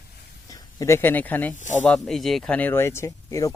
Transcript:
দেখেন এখানে অভাব, এই যে এখানে রয়েছে এরকম।